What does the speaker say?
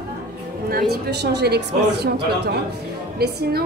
On a un petit peu changé l'exposition entre temps. Mais sinon,